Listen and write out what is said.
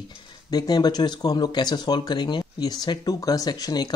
देखते हैं बच्चों इसको हम लोग कैसे सॉल्व करेंगे। ये सेट 2 का सेक्शन ए का।